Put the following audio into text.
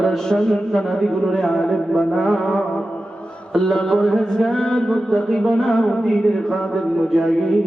সন্তানাদিগুলোরে আলেম বানাও আল্লাহ, পরহেজগার মুত্তাকি বানাও, দ্বীনের খাদেম মুজাহিদ।